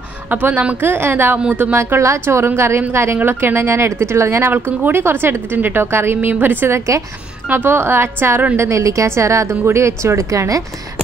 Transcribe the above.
അപ്പോൾ നമുക്ക് എന്താ മൂത്തുമ്മാക്കുള്ള ചോറും കറിയും കാര്യങ്ങളൊക്കെയാണ് ഞാൻ എടുത്തിട്ടുള്ളത്. ഞാൻ അവൾക്കും കൂടി കുറച്ച് എടുത്തിട്ടുണ്ട് കേട്ടോ, കറിയും മീൻ പൊരിച്ചതൊക്കെ. അപ്പോൾ അച്ചാറുണ്ട്, നെല്ലിക്ക അച്ചാറ്, അതും കൂടി വെച്ച് കൊടുക്കുകയാണ്.